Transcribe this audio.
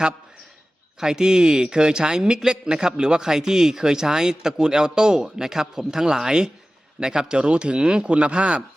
ครับ ใครที่เคยใช้ mix เล็กนะครับหรือว่าใครที่เคยใช้ตระกูล Alto นะครับผมทั้งหลาย นะครับจะรู้ถึงคุณภาพ